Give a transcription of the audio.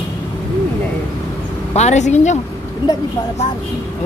Iya. Pa'risi' injo? Ndak ji pa'risi.